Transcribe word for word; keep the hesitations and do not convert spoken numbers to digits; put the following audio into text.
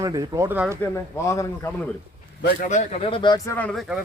വേണ്ടി ഈ പ്ലോട്ടിനകത്ത് തന്നെ വാഹനങ്ങൾ കടന്നു വരും. ദേ കട കടയുടെ ബാക്ക് സൈഡാണിത്. കട.